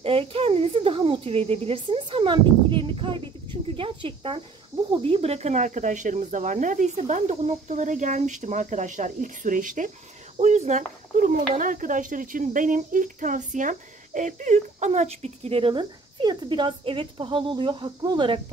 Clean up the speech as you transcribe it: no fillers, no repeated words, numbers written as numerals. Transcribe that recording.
Kendinizi daha motive edebilirsiniz. Hemen bitkilerini kaybedip, çünkü gerçekten bu hobiyi bırakan arkadaşlarımız da var. Neredeyse ben de o noktalara gelmiştim arkadaşlar ilk süreçte. O yüzden durumu olan arkadaşlar için benim ilk tavsiyem büyük anaç bitkiler alın. Fiyatı biraz evet pahalı oluyor, haklı olarak.